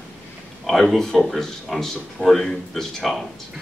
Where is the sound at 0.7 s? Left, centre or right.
Centre.